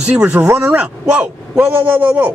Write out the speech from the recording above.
Zebras were running around. Whoa, whoa, whoa, whoa, whoa, whoa.